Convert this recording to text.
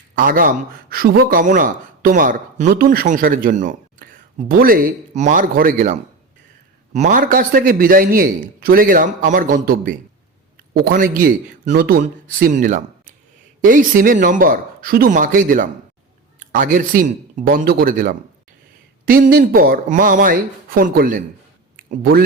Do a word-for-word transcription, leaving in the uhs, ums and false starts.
আগাম শুভ কামনা তোমার নতুন সংসারের জন্য বলে মার ঘরে গেলাম। মার কাছ থেকে বিদায় নিয়ে চলে গেলাম আমার গন্তব্যে। ওখানে গিয়ে নতুন সিম নিলাম। এই সিমের নম্বর শুধু মাকেই দিলাম, আগের সিম বন্ধ করে দিলাম। তিন দিন পর মা আমায় ফোন করলেন, বললেন।